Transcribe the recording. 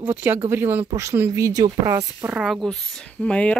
Вот я говорила на прошлом видео про аспарагус Мейра.